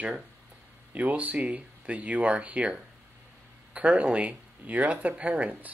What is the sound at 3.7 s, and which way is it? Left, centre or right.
Speech, right.